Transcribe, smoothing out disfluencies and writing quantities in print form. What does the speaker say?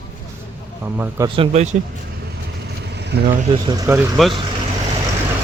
અમારા કરશનભાઈ છે ને આ છે સરકારી બસ.